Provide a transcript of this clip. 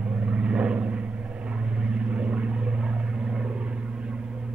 (no speech)